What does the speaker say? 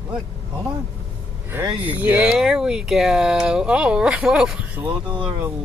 Look, hold on. There you go. Here we go. Oh, whoa. It's a little.